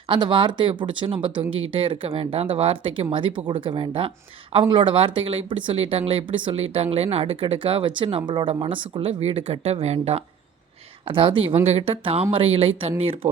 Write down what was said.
அந்த வார்த்தையை பிடிச்சி நம்ம தொங்கிக்கிட்டே இருக்க வேண்டாம். அந்த வார்த்தைக்கு மதிப்பு கொடுக்க வேண்டாம். அவங்களோட வார்த்தைகளை இப்படி சொல்லிட்டாங்களே, இப்படி சொல்லிட்டாங்களேன்னு அடுக்கடுக்காக வச்சு நம்மளோட மனசுக்குள்ளே வீடு கட்ட வேண்டாம். அதாவது இவங்ககிட்ட தாமரை இலை தண்ணீர் போல்.